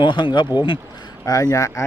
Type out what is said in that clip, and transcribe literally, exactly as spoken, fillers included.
องครับผมอาญา